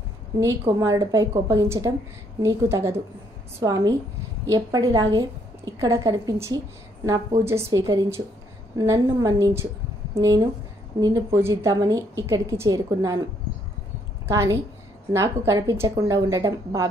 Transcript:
నీ కుమారుడిపై కోపగించటం నీకు తగదు. స్వామి, ఎప్పటిలాగే ఇక్కడ కనిపించి నా పూజ స్వీకరించు. నన్ను మన్నించు. నేను నిన్ను పూజిద్దామని ఇక్కడికి చేరుకున్నాను. కానీ నాకు కనిపించకుండా ఉండటం.